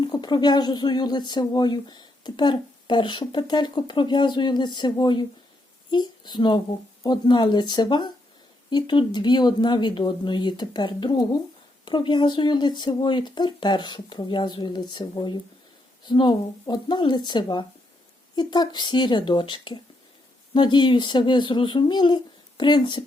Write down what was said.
Пров'язую лицевою, тепер першу петельку пров'язую лицевою і знову одна лицева, і тут дві одна від одної. Тепер другу пров'язую лицевою, тепер першу пров'язую лицевою. Знову одна лицева. І так всі рядочки. Надіюся, ви зрозуміли принцип.